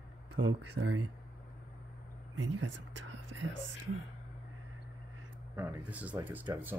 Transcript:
Poke, sorry. Man, you got some tough ass skin. Ronnie, this is like it's got its own.